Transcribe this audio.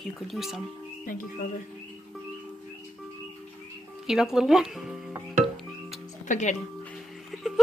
You could use some. Thank you, Father. Eat up, little one. Spaghetti.